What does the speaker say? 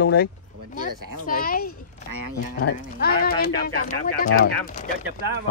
Luôn đi. Mình chia tài sản luôn đi. Ai ăn gì ăn, ăn. Ơi, em đang cầm không có chắc. Rồi. Chụp đó.